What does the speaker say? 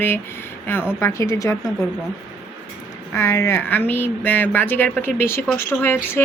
ও পাখিদের যত্ন করব। আর আমি বাজিগার পাখির বেশি কষ্ট হয়েছে।